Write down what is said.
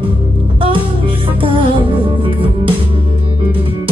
Аж так.